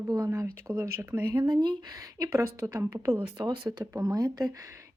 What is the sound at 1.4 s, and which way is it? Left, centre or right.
Speech, right.